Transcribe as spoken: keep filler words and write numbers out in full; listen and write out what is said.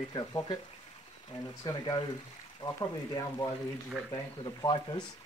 Pocket, and it's going to go well, probably down by the edge of that bank where the pipe is.